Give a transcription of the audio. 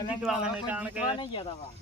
જીતવાના છે, કારણ કે નહીં ગયા તા.